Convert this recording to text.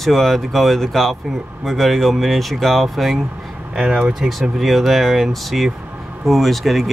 To go to the golfing. We're going to go miniature golfing, and I would take some video there and see who is going to